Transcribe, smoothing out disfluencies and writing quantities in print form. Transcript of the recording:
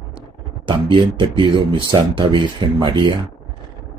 También te pido, mi Santa Virgen María,